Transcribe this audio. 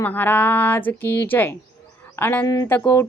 महाराज की जय. अनंत कोटी.